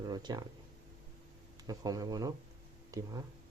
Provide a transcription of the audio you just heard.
တော်တော်ကြာနေခေါ်မယ်ပေါ့နော်ဒီမှာ။